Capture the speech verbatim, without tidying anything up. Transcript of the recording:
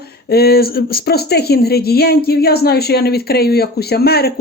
Е, з простих інгредієнтів. Я знаю, що я не відкрию якусь Америку.